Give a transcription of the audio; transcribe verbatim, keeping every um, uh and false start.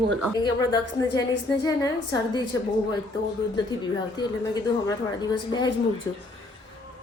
બોલો, કે હમણાં દક્ષને જેનિસને છે ને શરદી છે બહુ હોય, તો હું દૂધ નથી પીવડાવતી, એટલે મેં કીધું હમણાં થોડા દિવસ બે જ મૂકજો.